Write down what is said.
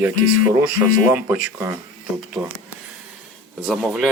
Якість хороша, з лампочкою. Тобто замовляйте.